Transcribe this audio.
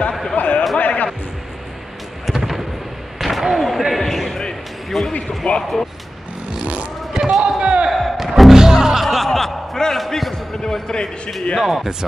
Più 4. Che bombe! Però era figo se prendevo il 13 lì, eh. No. Let's